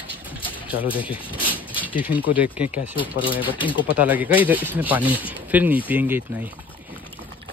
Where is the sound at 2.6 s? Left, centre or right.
Left.